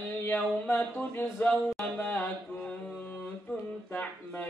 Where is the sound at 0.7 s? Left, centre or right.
Left.